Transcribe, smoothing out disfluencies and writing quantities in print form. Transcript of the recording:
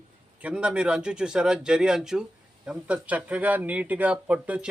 కింద మీరు అంచు చూసారా, జరి అంచు ఎంత చక్కగా నీట్గా పట్టు.